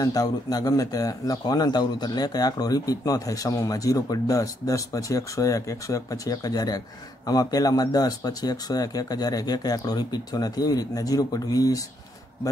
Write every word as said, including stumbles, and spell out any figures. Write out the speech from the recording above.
અનંત આવૃતના ગમે તે લખો. અનંત આવૃત એટલે એક આંકડો રિપીટ ન થાય સમૂહમાં. જીરો પોઈન્ટ દસ, દસ પછી એકસો એક, એકસો એક પછી એક હજાર એક. આમાં પહેલામાં દસ પછી એકસો એક, એક હજાર એક, એક આંકડો રિપીટ થયો નથી. એવી રીતના જીરો પોઈન્ટ વીસ.